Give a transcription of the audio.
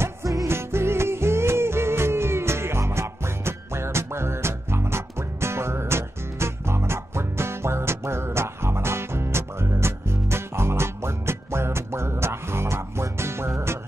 And free, free.